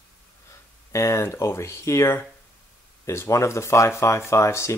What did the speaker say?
And over here is one of the 555C